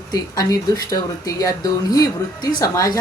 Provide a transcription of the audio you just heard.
आणि दुष्टवृत्ती या दोन्ही वृत्ती समाजा.